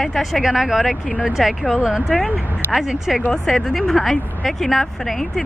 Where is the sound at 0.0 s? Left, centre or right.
Centre.